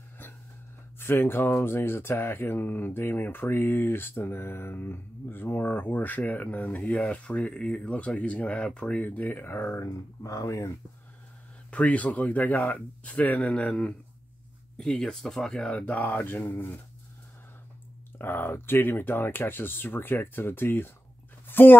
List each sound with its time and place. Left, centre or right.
0.9 s speech: left
9.8 s speech: left
11.7 s speech: centre
15.9 s speech: left
18.1 s speech: left
21.5 s a sound: left